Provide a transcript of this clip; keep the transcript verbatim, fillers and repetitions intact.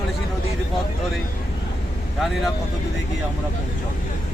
চলেছি নদীর পথ ধরে, জানি না কত দূরে গিয়ে আমরা পৌঁছাবো।